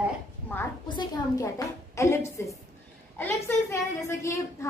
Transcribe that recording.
Mark, उसे क्या हम कहते हैं? एलिप्सिस। एलिप्सिस यानी जैसे कि